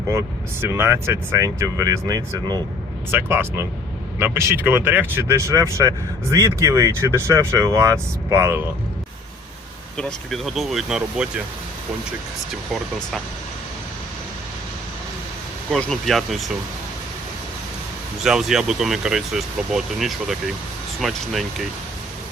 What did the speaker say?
По 17 центів в різниці. Ну, це класно. Напишіть в коментарях, чи дешевше, звідки ви, чи дешевше у вас паливо. Трошки підгодовують на роботі пончик з Тім Хортонса. Кожну п'ятницю взяв з яблуком і корицею спробувати. Нічого, такий смачненький.